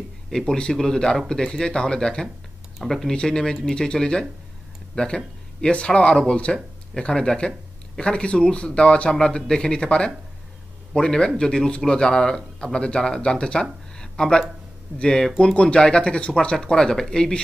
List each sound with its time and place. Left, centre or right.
0.6 s speech: centre
2.8 s speech: centre
3.1 s speech: centre
13.9 s a sound: centre
15.0 s speech: centre